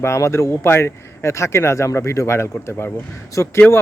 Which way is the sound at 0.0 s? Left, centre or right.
Left.